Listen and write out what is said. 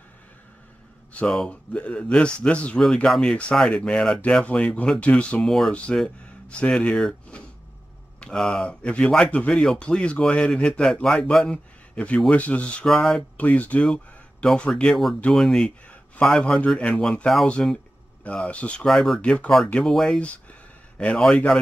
So this has really got me excited, man. I definitely going to do some more of Sid here. If you like the video, please go ahead and hit that like button. If you wish to subscribe, please do. Don't forget, we're doing the 500 and 1,000 subscriber gift card giveaways. And all you got to